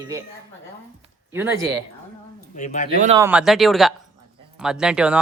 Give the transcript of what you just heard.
ಇವನಜ್ಜಿ, ಇವನು ಮದ್ನಟಿ ಹುಡ್ಗ, ಮದ್ನಟಿ ಅವನು.